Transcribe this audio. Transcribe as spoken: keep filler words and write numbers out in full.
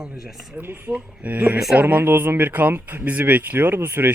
Ee, ormanda uzun bir kamp bizi bekliyor. Bu süreç.